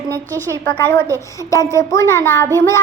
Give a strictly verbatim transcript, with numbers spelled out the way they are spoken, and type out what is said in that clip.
चे शिल्पकार होते. त्यांचे पूर्ण नाव भीमराव.